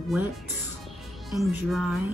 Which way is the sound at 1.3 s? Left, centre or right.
Centre.